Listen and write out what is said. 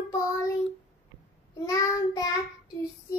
Balling. And now I'm back to see.